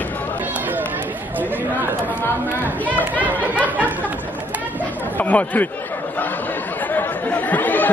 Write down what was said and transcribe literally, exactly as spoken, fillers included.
Modric.